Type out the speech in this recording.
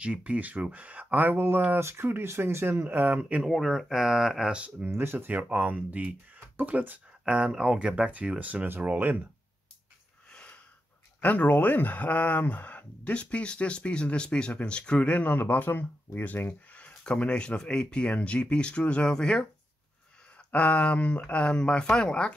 GP screw. I will screw these things in order as listed here on the booklet, and I'll get back to you as soon as they're all in. And they're all in. This piece, this piece, and this piece have been screwed in on the bottom. We're using a combination of AP and GP screws over here. And my final act